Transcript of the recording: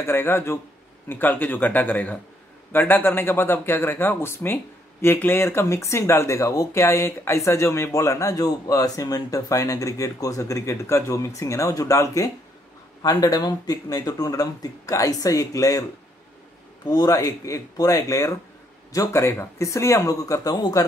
करेगा, जो निकाल के जो गड्ढा करेगा, गड्ढा करने के बाद अब क्या करेगा, उसमें एक लेयर का मिक्सिंग डाल देगा। वो क्या है, एक ऐसा जो मैं बोला ना, जो cement fine aggregate coarse aggregate का जो मिक्सिंग है ना, वो जो डाल के 100 mm थिक नहीं तो 200 mm थिक का ऐसा एक लेयर, पूरा एक लेयर जो करेगा। इसलिए हम लोग को करता हूँ वो।